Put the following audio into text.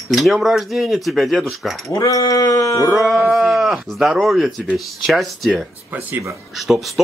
С днем рождения тебя, дедушка! Ура! Ура! Здоровья тебе, счастья! Спасибо. Чтоб 100